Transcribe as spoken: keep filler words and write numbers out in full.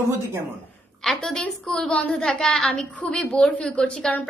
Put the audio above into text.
অনুভূতি কেমন? এতদিন স্কুল বন্ধ থাকায় আমি খুবই বোর ফিল করছি, কারণ।